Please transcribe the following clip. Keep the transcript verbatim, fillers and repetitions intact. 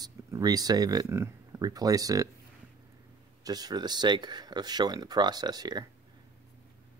Resave it and replace it just for the sake of showing the process here.